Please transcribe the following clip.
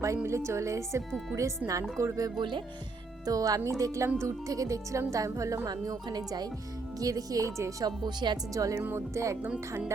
সবাই মিলে চলে এসেছে পুকুরে স্নান করবে বলে। তো আমি দেখলাম দূর থেকে দেখছিলাম, তাই আমি ভাবলাম আমিও ওখানে যাই। গিয়ে দেখি এই যে সব বসে আছে জলের মধ্যে, একদম ঠান্ডা।